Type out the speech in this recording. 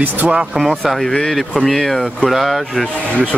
L'histoire, comment c'est arrivé, les premiers collages, les choses.